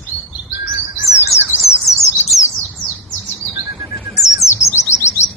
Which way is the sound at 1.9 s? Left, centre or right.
Left.